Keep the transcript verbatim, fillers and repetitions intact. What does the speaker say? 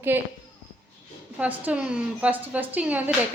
Okay, first first first இங்கே வந்து.